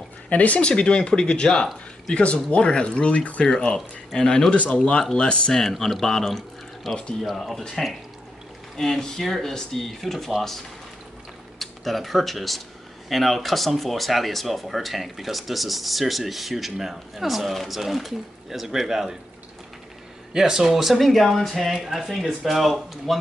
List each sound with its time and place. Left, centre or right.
0.3 s speech: left
3.4 s speech: centre
20.3 s speech: centre